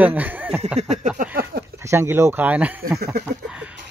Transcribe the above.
ถ้าชั่งกิโลขายนะ